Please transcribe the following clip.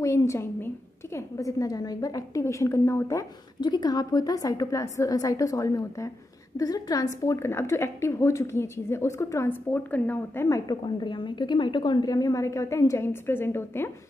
Coenzyme में, ठीक है। बस इतना जानो एक बार। एक्टिवेशन करना होता है जो कि कहाँ पे होता है, साइटोसॉल में होता है। दूसरा ट्रांसपोर्ट करना, अब जो एक्टिव हो चुकी हैं चीज़ें उसको ट्रांसपोर्ट करना होता है माइटोकॉन्ड्रिया में, क्योंकि माइटोकॉन्ड्रिया में हमारे क्या होता है, एंजाइम्स प्रेजेंट होते हैं।